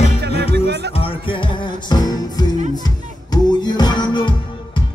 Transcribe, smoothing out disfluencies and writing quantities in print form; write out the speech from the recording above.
Your roots are catching flames. Who you gonna know?